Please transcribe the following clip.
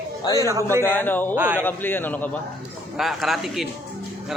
Ayun, ang gumagana. Oo, naka-play yan. Ano ka ba? Karate Kid.